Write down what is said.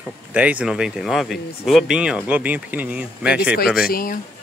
R$10,99? Isso. Globinho, ó, globinho pequenininho. Mexe aí pra ver.